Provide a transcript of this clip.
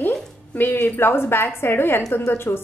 మీ blouse back side ఎంత ఉందో చూసి.